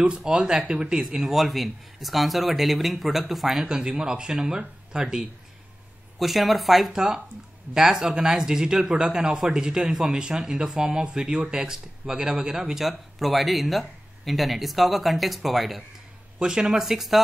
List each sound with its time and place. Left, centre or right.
0.1 s speech: centre
6.1 s speech: centre
16.3 s speech: centre